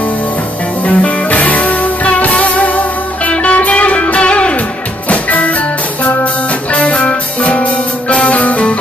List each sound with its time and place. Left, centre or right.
0.8 s music: left
6.7 s music: left